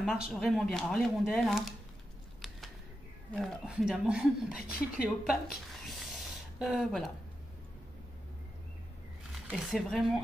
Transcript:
Marche vraiment bien. Alors les rondelles, hein, évidemment, mon paquet est opaque. Voilà. Et c'est vraiment